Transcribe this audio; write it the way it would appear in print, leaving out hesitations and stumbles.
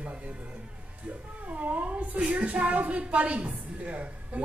My neighborhood. Yep. Oh, so your childhood buddies. Yeah. And